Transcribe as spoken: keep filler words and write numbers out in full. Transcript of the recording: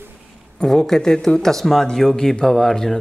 वो कहते तो तस्माद योगी भव अर्जुन।